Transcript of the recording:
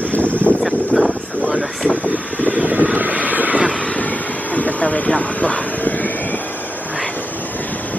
Sakto sa oras. Nagtatawid lang ako.